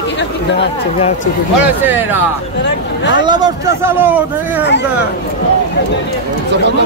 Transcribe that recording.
Grazie, grazie. Buonasera. Alla vostra salute, niente.